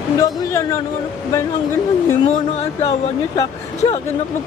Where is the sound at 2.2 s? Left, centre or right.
Left.